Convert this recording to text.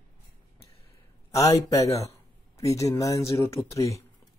I Pega, pg 9023.